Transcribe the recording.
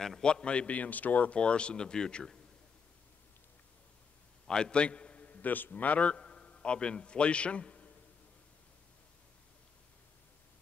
And what may be in store for us in the future. I think this matter of inflation.